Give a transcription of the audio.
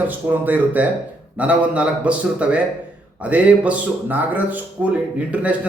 School ಅಂತ ಇರುತ್ತೆ. ನಾನಾ ಒಂದು ನಾಲ್ಕು ಬಸ್ ಇರ್ತವೆ. ಅದೇ bus Nagaraj school international.